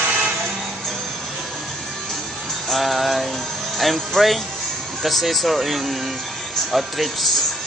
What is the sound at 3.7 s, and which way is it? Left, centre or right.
Speech, centre.